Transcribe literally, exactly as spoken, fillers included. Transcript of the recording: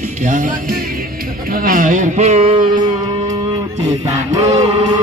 Ya, airku cintaku.